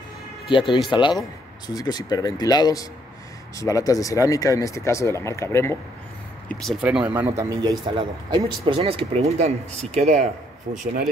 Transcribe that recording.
Aquí ya quedó instalado, sus discos hiperventilados, sus balatas de cerámica, en este caso de la marca Brembo, y pues el freno de mano también ya instalado. Hay muchas personas que preguntan si queda funcional.